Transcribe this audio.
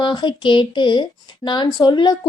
கேட்டு நான் சொல்ல.